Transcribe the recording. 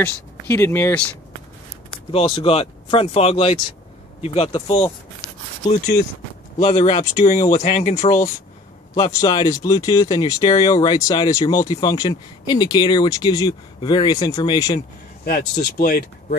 Heated mirrors. You've also got front fog lights. You've got the full Bluetooth leather wrapped steering wheel with hand controls. Left side is Bluetooth and your stereo. Right side is your multifunction indicator, which gives you various information that's displayed right.